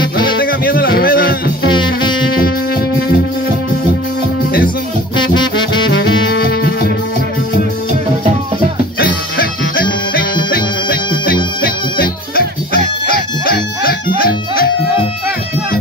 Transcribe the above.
No le tenga miedo a la rueda. Eso.